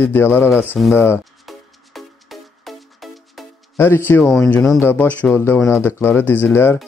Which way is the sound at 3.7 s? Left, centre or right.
Left.